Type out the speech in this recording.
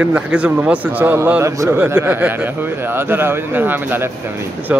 نحجزهم لمصر ان شاء الله. ما أقدرش أقول أنا يعني أقدر أقول ان أنا هعمل اللي عليا في التمرين. ان شاء.